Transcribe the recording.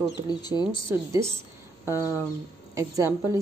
Totally changed. So this example.